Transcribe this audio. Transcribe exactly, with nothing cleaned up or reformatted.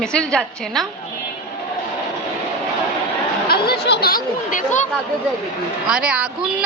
মিছিল যাচ্ছে না? আল্লাহ, সব আগুন দেখো। আরে আগুন।